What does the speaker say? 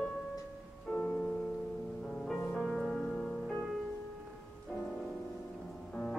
(no speech)